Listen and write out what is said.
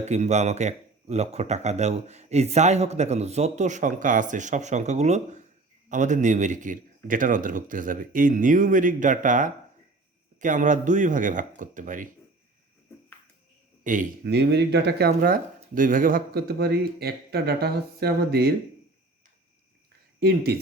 কিংবা আমাকে 1 লক্ষ টাকা দাও, এই যাই হোক না কেন, যত সংখ্যা আছে সব সংখ্যাগুলো আমাদের নিউমেরিকের ডেটার অন্তর্ভুক্ত হয়ে যাবে। এই নিউমেরিক ডাটাকে আমরা দুই ভাগে ভাগ করতে পারি। এই নিউমেরিক ডাটাকে আমরা দুই ভাগে ভাগ করতে পারি। একটা ডাটা হচ্ছে আমাদের ইন্টিজার।